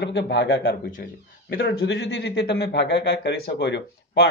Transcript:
મતલબ કે ભાગાકાર પૂછ્યો છે. મિત્રો, જુદી જુદી રીતે તમે ભાગાકાર કરી શકો છો, પણ.